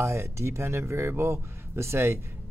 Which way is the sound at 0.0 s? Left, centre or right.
Right.